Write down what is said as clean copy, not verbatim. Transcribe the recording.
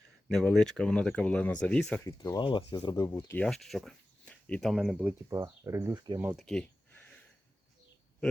Невеличка, вона така була на завісах, відкривалась, я зробив був такий ящичок. І там в мене були, типу, релюшки, я мав такий.